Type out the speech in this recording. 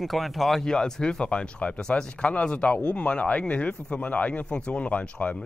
Kommentar hier als Hilfe reinschreibt. Das heißt, ich kann also da oben meine eigene Hilfe für meine eigenen Funktionen reinschreiben.